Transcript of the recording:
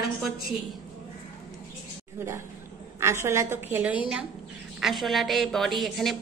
করছি। বন্ধুরা, আরশোলা তো খেলোই না, আরশোলাটা বডি এখানে।